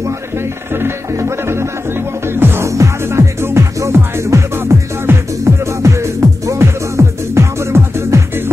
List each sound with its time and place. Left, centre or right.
0.7 s music: right
2.7 s music: right